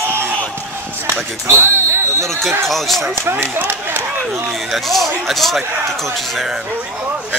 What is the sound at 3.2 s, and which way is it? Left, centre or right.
Speech, right.